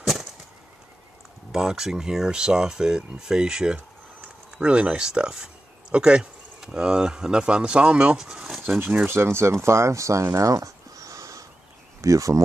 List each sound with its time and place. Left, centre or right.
0.0 s a sound: centre
1.5 s speech: centre
8.2 s speech: centre
8.6 s speech: right
11.0 s a sound: right
12.0 s speech: right